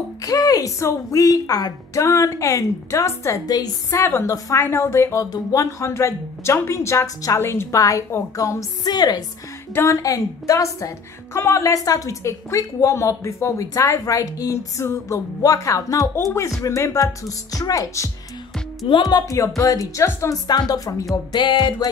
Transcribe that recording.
Okay, so we are done and dusted. Day 7, the final day of the 100 Jumping Jacks Challenge by Ogom Series. Done and dusted. Come on, let's start with a quick warm-up before we dive right into the workout. Now, always remember to stretch. Warm up your body. Just don't stand up from your bed where